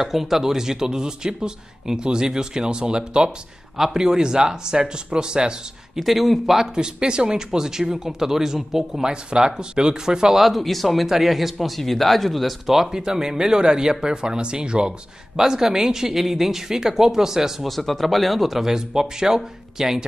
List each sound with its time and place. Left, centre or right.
0.0 s speech: centre
3.7 s speech: centre
5.9 s speech: centre
6.7 s speech: right
10.4 s speech: centre
17.6 s speech: centre